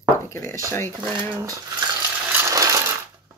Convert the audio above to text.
Give it a shake around.